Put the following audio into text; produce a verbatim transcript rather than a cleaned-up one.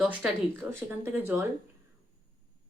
দশটা ঢিল, তো সেখান থেকে জল।